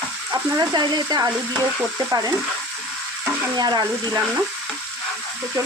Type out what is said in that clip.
আপনারা চাইলে এটা আলু দিয়েও করতে পারেন, আমি আর আলু দিলাম না। তো।